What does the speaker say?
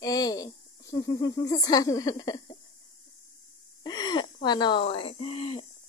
Sana. Mana, Mama?